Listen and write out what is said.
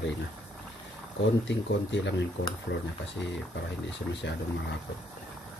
Harina. Konting-konti lang yung corn flour niya kasi para hindi siya masyadong malapot.